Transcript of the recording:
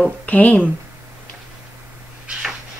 Came.